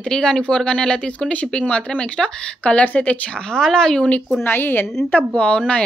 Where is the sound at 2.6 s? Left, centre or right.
Left.